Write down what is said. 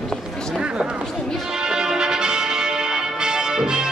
Пішли, пішли, Міша.